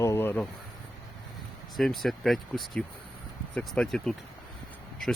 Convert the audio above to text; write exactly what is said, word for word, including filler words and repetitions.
Доларів. сімдесят п'ять кусків. Це, кстати, тут.